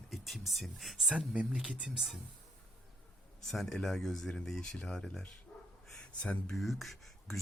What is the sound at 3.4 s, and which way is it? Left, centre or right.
Speech, centre.